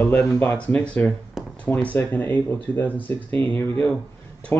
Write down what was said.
11 box mixer, 22nd of April 2016. Here we go.